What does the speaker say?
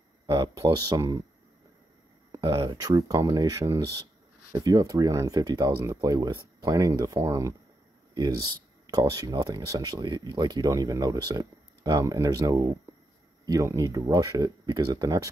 plus some troop combinations. If you have 350,000 to play with, planting the farm is costs you nothing, essentially. Like, you don't even notice it. And there's no, you don't need to rush it, because at the next